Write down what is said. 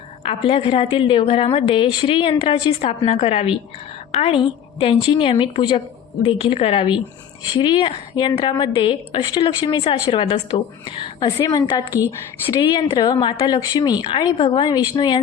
आपल्या घरातील देवघरामध्ये श्रीयंत्राची स्थापना करावी आणि त्यांची नियमित पूजा देखील करावी. श्रीयंत्रामध्ये अष्टलक्ष्मीचा आशीर्वाद असतो. असे म्हणतात की श्रीयंत्र माता लक्ष्मी आणि भगवान विष्णू.